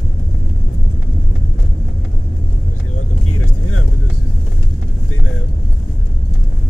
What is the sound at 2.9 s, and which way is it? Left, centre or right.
Vehicle, left.